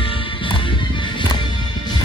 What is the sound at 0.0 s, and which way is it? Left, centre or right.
Music, centre.